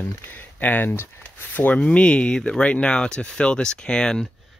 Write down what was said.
And for me, right now, to fill this can